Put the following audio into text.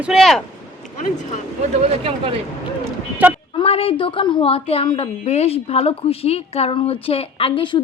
অনেক ঝাল। কেমন করে। আমার এই দোকান হওয়াতে আমরা বেশ ভালো খুশি, কারণ হচ্ছে আগে শুধু।